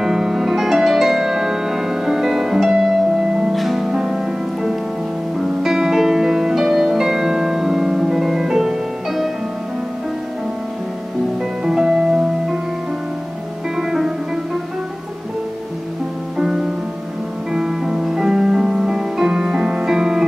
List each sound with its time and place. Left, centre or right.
0.0 s music: centre
11.6 s music: centre
13.7 s music: centre
16.3 s music: centre